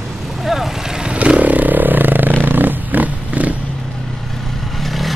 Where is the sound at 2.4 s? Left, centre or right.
Right.